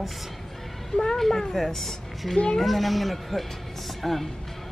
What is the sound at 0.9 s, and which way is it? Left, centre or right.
A woman's voice, centre.